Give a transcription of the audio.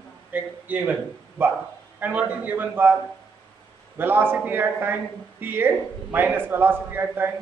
A1 bar. And what is A1 bar? Velocity at time ta minus velocity at time.